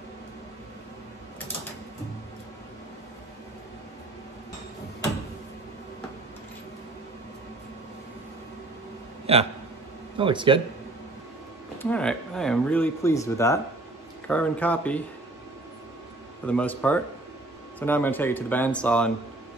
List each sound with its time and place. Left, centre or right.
9.2 s a sound: centre
10.1 s speech: centre
11.8 s speech: centre
16.4 s speech: centre